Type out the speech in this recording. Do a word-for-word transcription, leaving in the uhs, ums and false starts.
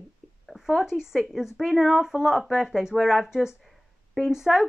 forty-six, there's been an awful lot of birthdays where I've just been so